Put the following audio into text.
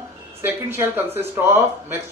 Second shell consists of